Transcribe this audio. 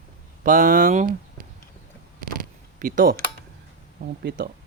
Pang pito. Pang pito.